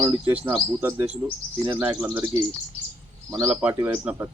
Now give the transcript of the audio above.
నుండి చేసిన బూత్ అధ్యక్షులు, సీనియర్ నాయకులందరికీ మండల పార్టీ వైపున.